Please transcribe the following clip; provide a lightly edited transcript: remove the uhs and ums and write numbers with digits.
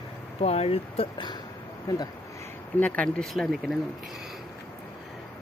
പഴുത്ത് കണ്ടോ, എന്നാ കണ്ടീഷനിലാണ് നിൽക്കണേ നോക്കി.